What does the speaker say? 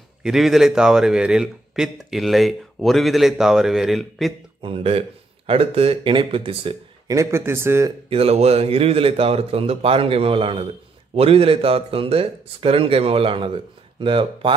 இருவிதலை தாவர வேரில் பித் இல்லை, ஒரு விதலை தாவர வேரில் பித் உண்டு. அடுத்து இணைப்பு திசு. இணைப்பு திசு இதில் இருவிதலை தாவரத்தில் வந்து பாரன்கைமாவால் ஆனது, ஒரு விதலை தாவரத்தில் வந்து ஸ்க்லரன்கைமாவால் ஆனது. இந்த